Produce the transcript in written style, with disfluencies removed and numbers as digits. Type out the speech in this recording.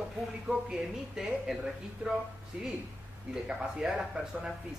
Público que emite el registro civil y de capacidad de las personas físicas.